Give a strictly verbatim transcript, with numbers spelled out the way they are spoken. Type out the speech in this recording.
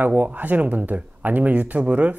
라고 하시는 분들, 아니면 유튜브를